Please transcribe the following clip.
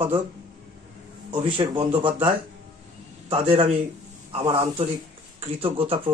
সম্পাদক অভিষেক বন্দ্যোপাধ্যায়, তাদের আমি আমার আন্তরিক কৃতজ্ঞতা।